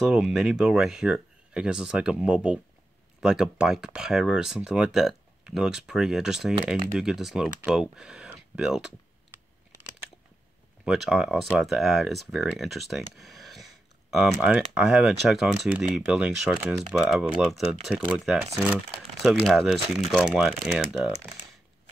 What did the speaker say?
Little mini build right here. I guess it's like a mobile, like a bike pirate or something like that. It looks pretty interesting, and you do get this little boat built, which I also have to add is very interesting. I haven't checked onto the building instructions, but I would love to take a look at that soon. So if you have this, you can go online and